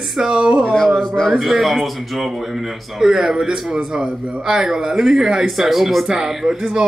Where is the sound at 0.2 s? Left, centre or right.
Centre.